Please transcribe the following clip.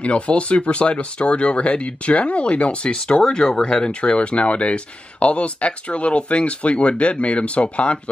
You know, full Superslide with storage overhead. You generally don't see storage overhead in trailers nowadays. All those extra little things Fleetwood did made them so popular.